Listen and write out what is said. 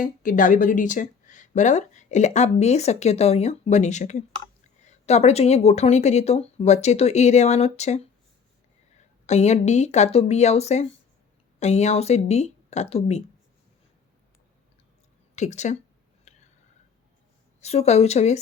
કે ડાબી બાજુ ડી છે, બરાબર? એટલે આ બે શક્યતાઓ અહીંયા બની શકે. તો આપણે જો અહીંયા ગોઠવણી કરીએ તો વચ્ચે તો એ રહેવાનો જ છે, અહીંયા ડી કાં તો બી આવશે, અહીંયા આવશે ડી કાં તો બી. ઠીક છે. શું કહ્યું છે હવે?